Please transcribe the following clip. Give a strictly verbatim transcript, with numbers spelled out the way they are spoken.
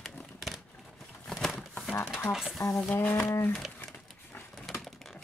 That pops out of there.